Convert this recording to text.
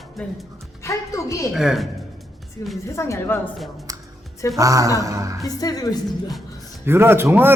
네. 팔뚝이 네. 지금 세상이 얇아졌어요. 제 팔뚝이랑 비슷해지고 있습니다. 유라 종아.